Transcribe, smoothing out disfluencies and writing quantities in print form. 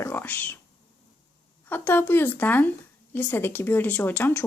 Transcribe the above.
Var. Hatta bu yüzden lisedeki biyoloji hocam çok